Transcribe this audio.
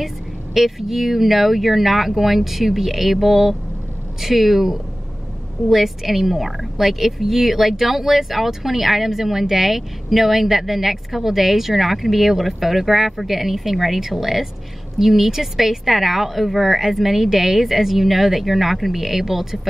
If you know you're not going to be able to list anymore. Like if you like, don't list all 20 items in one day, knowing that the next couple days you're not going to be able to photograph or get anything ready to list. You need to space that out over as many days as you know that you're not going to be able to